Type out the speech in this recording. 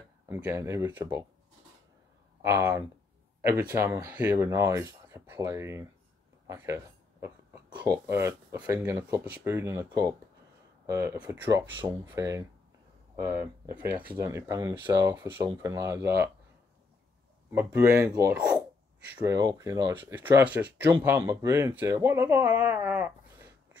I'm getting irritable. And every time I hear a noise, like a plane, like a cup, a thing in a cup, a spoon in a cup, if I drop something, if I accidentally bang myself or something like that, my brain goes straight up, you know. It tries to just jump out my brain and say, what the fuck?